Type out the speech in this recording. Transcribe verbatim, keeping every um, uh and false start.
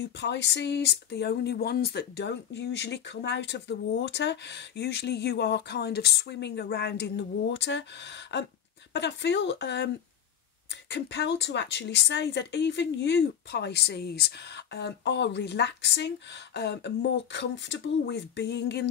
Pisces, the only ones that don't usually come out of the water. Usually you are kind of swimming around in the water. Um, but I feel um, compelled to actually say that even you, Pisces, um, are relaxing, um, more comfortable with being in